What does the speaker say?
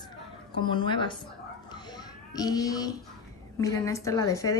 Como nuevas. Y miren, esta es la de Fede.